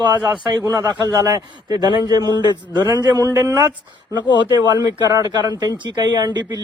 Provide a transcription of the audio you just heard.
आज असाही गुन्हा दाखल झालाय ते धनंजय मुंडे. धनंजय मुंडेंनाच नको होते वाल्मिक कराड, कारण त्यांची काही अंडी पिल्ली.